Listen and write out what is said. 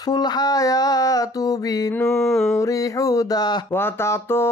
الحياة بنور هدى وتطلع.